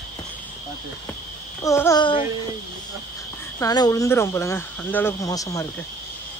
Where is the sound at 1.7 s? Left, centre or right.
Centre.